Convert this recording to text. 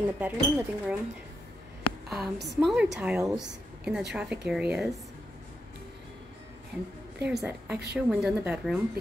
In the bedroom and living room, smaller tiles in the traffic areas. And there's that extra window in the bedroom.